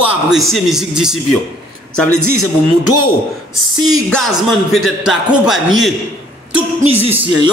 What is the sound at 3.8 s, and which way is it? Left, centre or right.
A man's voice, centre.